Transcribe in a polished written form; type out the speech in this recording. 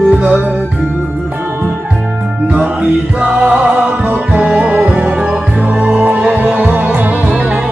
らぐ涙の東京。